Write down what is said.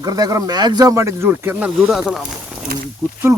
దగ్గర దగ్గర మ్యాక్సిమం పడింది చూడు, కింద చూడు అసలు గుత్తులు.